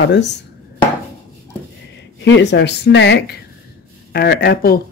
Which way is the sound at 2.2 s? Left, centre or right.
Left.